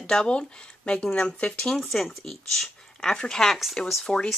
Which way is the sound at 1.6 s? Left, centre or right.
Centre.